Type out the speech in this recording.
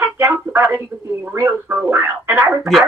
Had doubts about it even being real for a while. And I